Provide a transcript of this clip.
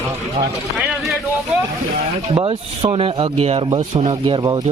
211, 211 ભાવ થયો.